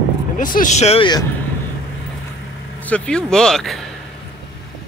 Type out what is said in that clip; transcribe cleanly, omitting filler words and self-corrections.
And this will show you. So if you look,